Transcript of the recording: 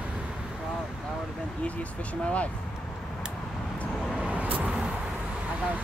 Well, that would have been the easiest fish in my life. I got